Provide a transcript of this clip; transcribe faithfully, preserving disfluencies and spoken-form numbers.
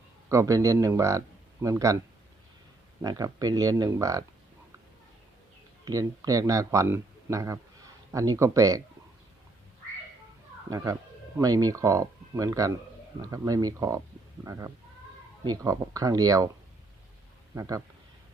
ก็เป็นเหรียญหนึ่งบาทเหมือนกัน นะครับ เป็นเหรียญหนึ่งบาท เหรียญแรกหน้าขวัญนะครับ อันนี้ก็แปลก นะครับ ไม่มีขอบเหมือนกันนะครับ ไม่มีขอบนะครับ มีขอบข้างเดียว นะครับ